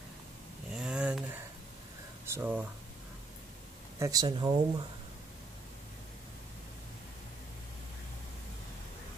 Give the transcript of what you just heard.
Yan. So, X and home.